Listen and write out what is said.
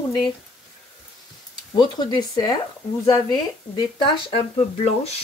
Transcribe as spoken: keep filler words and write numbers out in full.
Votre dessert, vous avez des taches un peu blanches.